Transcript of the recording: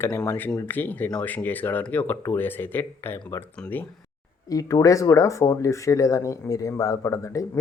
కానీ మనిషిని పిలిచి రెనోవేషన్ చేసుకోవడానికి ఒక 2 డేస్ అయితే టైం పడుతుంది. ఈ 2 డేస్ కూడా ఫోన్ లిఫ్ట్ చేయలేదని మీరేం బాధపడద్దండి.